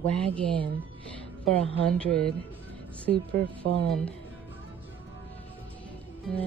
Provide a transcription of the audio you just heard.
Wagon for 100. Super fun. And